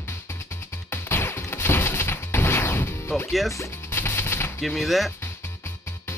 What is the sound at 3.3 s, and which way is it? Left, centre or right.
Speech, centre.